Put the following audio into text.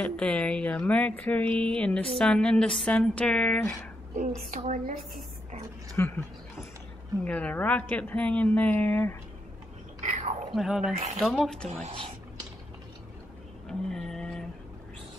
There you got Mercury and the sun in the center. In solar system. You got a rocket hanging there. Wait, hold on. Don't move too much. And